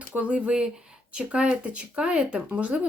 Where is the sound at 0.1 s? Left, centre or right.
Right.